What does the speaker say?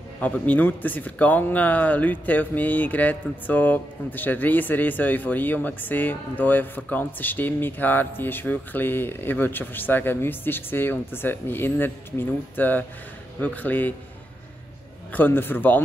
Aber die Minuten sind vergangen, Leute haben auf mich eingeredet und so. Und es war eine riesen, riesen Euphorie herum gewesen. Und auch einfach von der ganzen Stimmung her, die ist wirklich, ich würde schon fast sagen, mystisch gewesen. Und das hat mich innerhalb Minuten wirklich können verwandeln.